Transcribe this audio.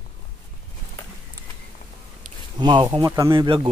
আমাৰ অসমত আমি এইবিলাক।